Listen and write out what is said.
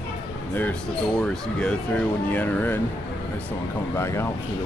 There's the doors you go through when you enter in. There's someone coming back out through the